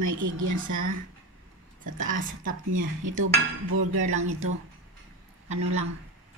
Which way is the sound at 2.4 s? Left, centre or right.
Right.